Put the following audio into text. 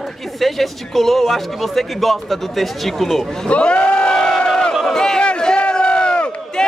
Que seja gesticulou, eu acho que você que gosta do testículo. Terceiro!